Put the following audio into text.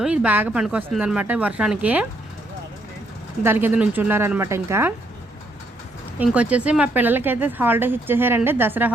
ఇది బాగా పనికొస్తుంది అనమాట వర్షానికి. దాని కింద నుంచున్నారనమాట. ఇంకొచ్చేసి మా పిల్లలకైతే హాలిడేస్ ఇచ్చేసారండి, దసరా.